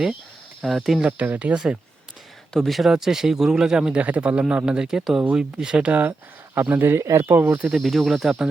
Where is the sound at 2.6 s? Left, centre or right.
Centre.